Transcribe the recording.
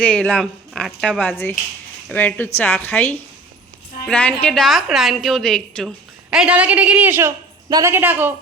এলাম 8টা বাজে, এবার একটু চা খাই। রায়নকে ডাক, রায়নকেও দে একটু। এই দাদাকে ডেকে নিয়ে এসো, দাদাকে ডাকো।